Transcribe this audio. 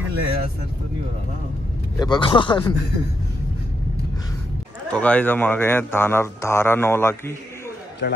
ले असर तो नहीं हो रहा ना। ये भगवान। तो गाइस हम आ गए हैं धारा नौला की।